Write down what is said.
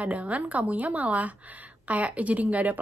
Cadangan, kamunya malah kayak jadi nggak ada.